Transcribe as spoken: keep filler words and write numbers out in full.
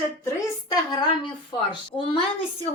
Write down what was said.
триста грамів фарш. У мене сьогодні.